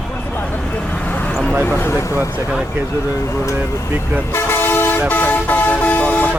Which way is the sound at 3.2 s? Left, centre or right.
Left.